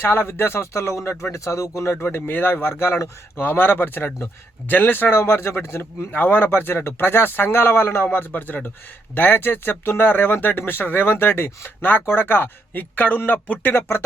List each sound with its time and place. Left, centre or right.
0.0 s speech: left
1.2 s speech: left
2.1 s speech: left
3.4 s speech: left
5.1 s speech: left
6.1 s speech: left
8.0 s speech: left